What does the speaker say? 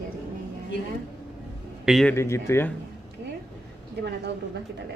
Jarinya ya. Iya deh gitu ya. Oke. Di mana tahu berubah, kita lihat.